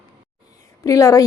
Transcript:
ప్రియులారా,